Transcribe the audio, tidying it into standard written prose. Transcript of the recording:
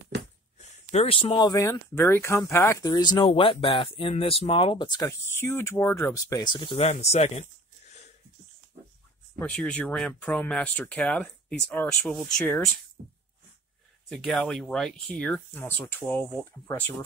Very small van, very compact. There is no wet bath in this model, but it's got a huge wardrobe space. I'll get to that in a second. Of course, here's your Ram ProMaster cab. These are swivel chairs. The galley right here, and also 12-volt compressor.